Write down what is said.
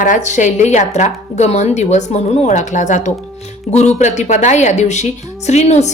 महाराज शैल्य यात्रा गमन दिवस म्हणून ओळखला जातो. गुरुप्रतिपदा या दिवशी श्री.